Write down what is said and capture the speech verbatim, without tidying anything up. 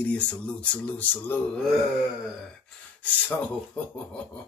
Salute, salute, salute. Uh, so.